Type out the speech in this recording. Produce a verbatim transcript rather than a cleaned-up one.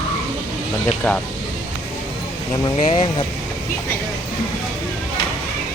บรรยากาศ ยามแลงๆครับ